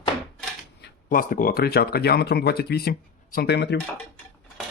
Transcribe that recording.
Пластикова крильчатка діаметром 28 см.